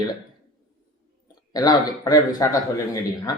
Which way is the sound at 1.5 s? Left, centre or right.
Centre.